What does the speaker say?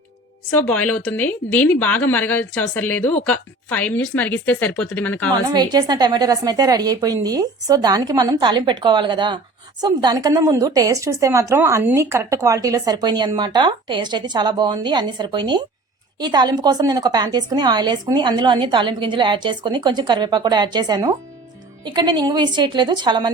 So boil అవుతుంది. దీన్ని బాగా మరగాల్సిన అవసరం లేదు, ఒక 5 మినిట్స్ మరిగిస్తే సరిపోతుంది మనకు. మనం వెయిట్ చేసిన టమాటో రసం అయితే రెడీ అయిపోయింది. సో దానికి మనం తాలింపు పెట్టుకోవాలి కదా. సో దానికన్నా ముందు టేస్ట్ చూస్తే మాత్రం అన్ని కరెక్ట్ క్వాలిటీలో సరిపోయినాయి అనమాట. టేస్ట్ అయితే చాలా బాగుంది, అన్ని సరిపోయినాయి. ఈ తాలింపు కోసం నేను ఒక ప్యాన్ తీసుకుని ఆయిల్ వేసుకుని అందులో అన్ని తాలింపు గింజలు యాడ్ చేసుకుని కొంచెం కరివేపాకు కూడా యాడ్ చేశాను. ఇక్కడ నేను ఇంగువ యూజ్ చేయట్లేదు, చాలా మంది.